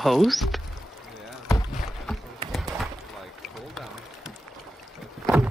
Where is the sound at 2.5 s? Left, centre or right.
Centre.